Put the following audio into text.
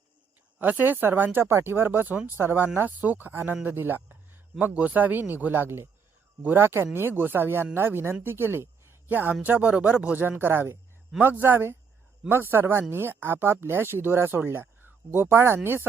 असे सर्वांच्या पाठीवर बसून सर्वांना सुख आनंद दिला. मग गोसावी निघू लागले. गुराख्यांनी गोसावी यांना विनंती केली की आमच्याबरोबर भोजन करावे, मग जावे. मग सर्वांनी आपापल्या शिदोऱ्या सोडल्या. गोपाळांनी.